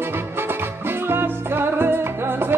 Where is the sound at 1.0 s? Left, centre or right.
Right.